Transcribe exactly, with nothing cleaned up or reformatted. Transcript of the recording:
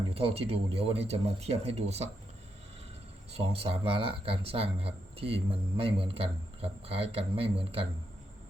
อยู่เท่าที่ดู เดี๋ยววันนี้จะมาเทียบให้ดูสัก สองสามวาระการสร้างนะครับ ที่มันไม่เหมือนกันครับคล้ายกันไม่เหมือนกัน